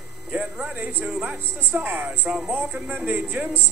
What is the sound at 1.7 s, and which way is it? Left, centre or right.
Speech, right.